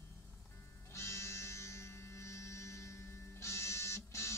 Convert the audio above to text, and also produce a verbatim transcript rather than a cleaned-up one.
(no speech)